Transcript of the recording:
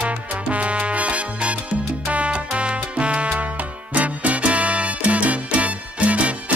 (no speech)